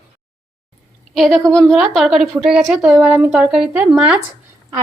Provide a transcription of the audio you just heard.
এই দেখো বন্ধুরা, তরকারি ফুটে গেছে। তো এবার আমি তরকারিতে মাছ আর